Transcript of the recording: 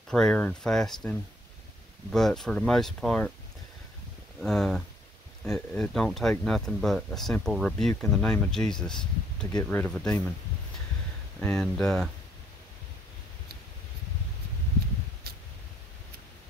Prayer and fasting. But for the most part, it don't take nothing but a simple rebuke in the name of Jesus to get rid of a demon. And